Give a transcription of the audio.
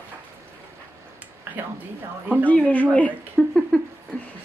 Et Andy, Andy veut jouer.